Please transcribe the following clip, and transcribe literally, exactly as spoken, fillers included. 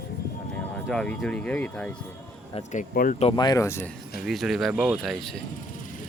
અને આમાં જો આ વીજળી કેવી થાય છે, આજ કંઈક પલટો માર્યો છે, વીજળી ભાઈ બહુ થાય છે.